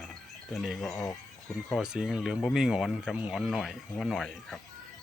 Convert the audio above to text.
ตัวนี้ก็ออกขุนข้อสีเหลืองบ่มีหงอนครับหงอนหน่อยหัวหน่อยครับ